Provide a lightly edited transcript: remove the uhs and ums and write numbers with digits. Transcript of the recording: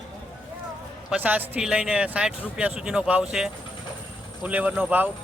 50થી લઈને 60 રૂપિયા સુધીનો ભાવ છે ફુલેવરનો ભાવ.